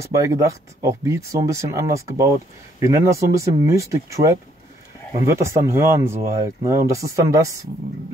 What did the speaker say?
Bei gedacht, auch Beats so ein bisschen anders gebaut. Wir nennen das so ein bisschen Mystic Trap. Man wird das dann hören so halt, ne? Und das ist dann das.